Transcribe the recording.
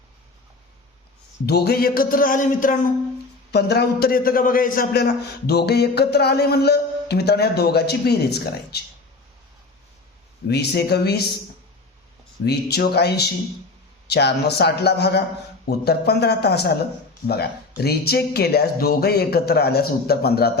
दोघे एकत्र आले मित्रांनो, 15 उत्तर येतं का बघायचं आपल्याला. दोघे एकत्र आले म्हणलं की मित्रांनो या दोघांची बेरीज करायची. 20 एक 20, 20 चोक 80, 4 न 60ला भागा, उत्तर 15 तास आलं. बघा, रिचेक केल्यास दोघे एकत्र आल्यास उत्तर 15.